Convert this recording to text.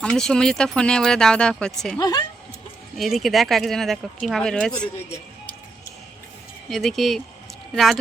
আমাদের সমজিতা ফোনে ওরা দাওয়া দাওয়া করছে। এদিকে দেখো একজনে, দেখো কিভাবে রয়েছে। এদিকে রাধু।